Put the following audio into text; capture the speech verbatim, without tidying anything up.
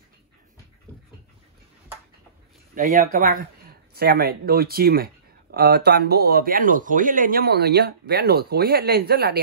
Đây nha các bác xem này, đôi chim này. Ờ, toàn bộ vẽ nổi khối hết lên nhé mọi người nhé, vẽ nổi khối hết lên rất là đẹp.